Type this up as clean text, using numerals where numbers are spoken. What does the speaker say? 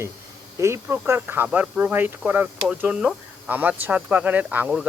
এই প্রকার খাবার প্রোভাইড করার জন্য আমার ছাদ বাগানের আঙুর।